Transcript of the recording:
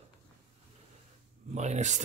Minus